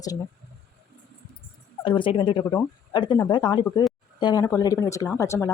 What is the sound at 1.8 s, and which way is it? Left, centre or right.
Speech, centre.